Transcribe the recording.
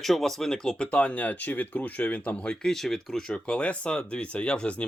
Якщо у вас виникло питання, чи відкручує він там гайки, чи відкручує колеса, дивіться, я вже знімав.